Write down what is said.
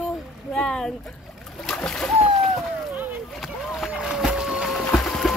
Prank.